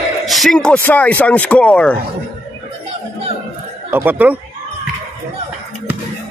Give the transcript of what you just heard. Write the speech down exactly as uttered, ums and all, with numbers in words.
five six ang score. O, four.